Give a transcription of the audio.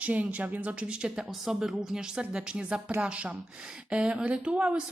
Cięcia, więc oczywiście te osoby również serdecznie zapraszam. Rytuały są